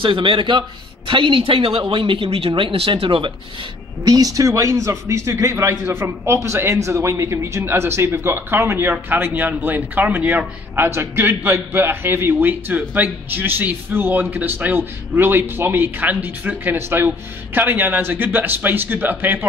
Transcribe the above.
South America. Tiny, tiny little winemaking region right in the centre of it. These two wines, these two great varieties are from opposite ends of the winemaking region. As I say, we've got a Carmenere Carignan blend. Carmenere adds a good big bit of heavy weight to it, big, juicy, full-on kind of style, really plummy, candied fruit kind of style. Carignan adds a good bit of spice, good bit of pepper.